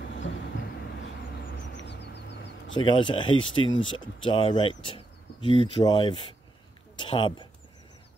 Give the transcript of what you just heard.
So guys, at Hastings Direct U-Drive Tab.